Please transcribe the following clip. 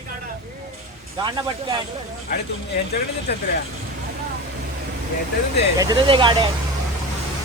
गाणं पटकन. अरे, तुम्ही यांच्याकडे छत्र्या याच्यातच आहे. याच्यातच आहे गाड्या.